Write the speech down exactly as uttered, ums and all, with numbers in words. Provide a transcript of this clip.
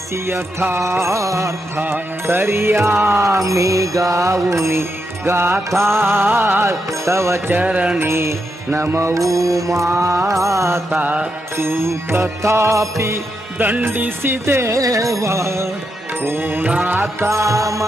यथार्था. तरी आम्ही गाऊनी गाथा तव चरणी नमऊ माता. तू तथापि दंडिसी देवा. कोणाचा.